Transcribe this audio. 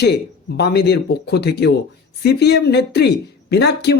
বামেদের পক্ষ থেকেও। সিপিএম নেত্রী মীনাক্ষী।